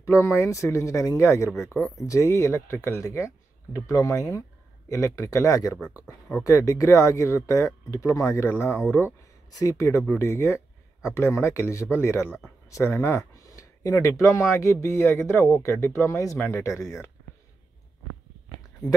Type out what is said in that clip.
Diploma in civil ಇಂಜಿನಿಯರಿಂಗೇ ಆಗಿರಬೇಕು. JE ಎಲೆಕ್ಟ್ರಿಕಲ್ದಿಗೆ diploma in ಎಲೆಕ್ಟ್ರಿಕಲೇ ಆಗಿರಬೇಕು. Okay, degree ಆಗಿರುತ್ತೆ, ಡಿಪ್ಲೊಮಾ ಆಗಿರಲ್ಲ, ಅವರು CPWDಗೆ ಅಪ್ಲೈ ಮಾಡೋಕ್ಕೆ ಎಲಿಜಿಬಲ್ ಇರಲ್ಲ, ಸರಿನಾ? ಇನ್ನು ಡಿಪ್ಲೊಮಾ ಆಗಿ BE ಆಗಿದ್ದರೆ okay, diploma is mandatory here.